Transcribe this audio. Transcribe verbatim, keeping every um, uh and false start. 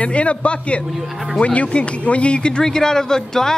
In, in a bucket. When you, when you can when you, you can drink it out of a glass.